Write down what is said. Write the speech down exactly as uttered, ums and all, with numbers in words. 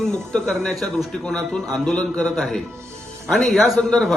मुक्त करण्याच्या दृष्टिकोनातून आंदोलन करत आहे आणि या संदर्भात.